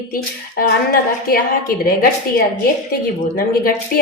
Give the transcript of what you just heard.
ರೀತಿ ಅನ್ನದ ಅಕ್ಕಿ ಹಾಕಿದರೆ ಗಟ್ಟಿಯಾಗಿ ತೆಗಿಬೋದು. ನಮಗೆ ಗಟ್ಟಿ.